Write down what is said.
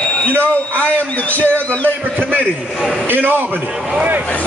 You know, I am the chair of the Labor Committee in Albany.